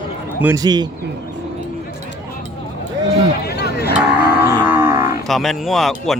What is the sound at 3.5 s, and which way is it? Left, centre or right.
Music, left.